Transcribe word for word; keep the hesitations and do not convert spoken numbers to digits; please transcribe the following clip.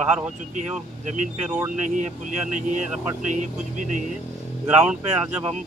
बाहर हो चुकी है और ज़मीन पे रोड नहीं है, पुलिया नहीं है, रपट नहीं है, कुछ भी नहीं है। ग्राउंड पे जब हम।